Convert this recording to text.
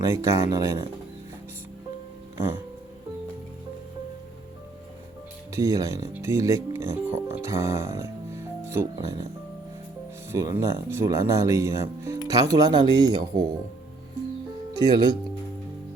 ในการอะไรเนี่ย ที่อะไรเนี่ยที่เล็กขอทาอะไร สุอะไรเนี่ย สุรนารีนะครับท้าวสุรนารีโอ้โห ที่ระลึก